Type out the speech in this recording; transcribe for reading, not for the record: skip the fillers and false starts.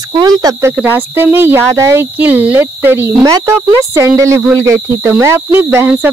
School. तब तक रास्ते में याद आए कि ले तेरी, मैं तो अपने सैंडल ही भूल गई थी। तो मैं अपनी बहन से।